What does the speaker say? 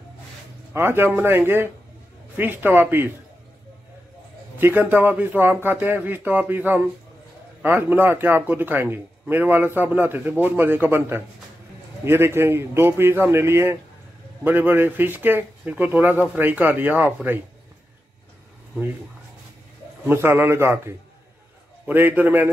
आज हम बनाएंगे फिश तवा पीस। चिकन तवा पीस तो हम खाते हैं, फिश तवा पीस हम आज बना के आपको दिखाएंगे। मेरे वालिद साहब बनाते थे, बहुत मज़े का बनता है। ये देखें, दो पीस हमने लिए बड़े बड़े फिश के, इसको थोड़ा सा फ्राई कर दिया, हाफ फ्राई मसाला लगा के। और एक इधर मैंने।